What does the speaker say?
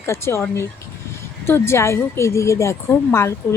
কাছে অনেক। তো যাই হোক, এদিকে দেখো মালকুড়ি।